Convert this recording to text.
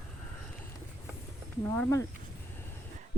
Normal.